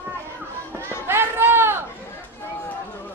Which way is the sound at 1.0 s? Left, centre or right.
Right.